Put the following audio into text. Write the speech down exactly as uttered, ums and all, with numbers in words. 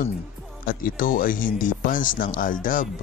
At ito ay hindi fans ng AlDub.